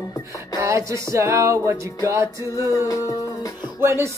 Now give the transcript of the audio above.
Ask yourself what you got to lose. When it's